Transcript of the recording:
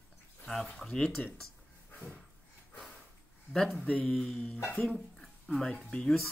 have created that they think might be useful.